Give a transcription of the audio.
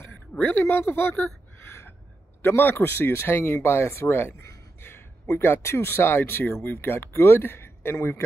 Really, motherfucker? Democracy is hanging by a thread. We've got two sides here. We've got good and we've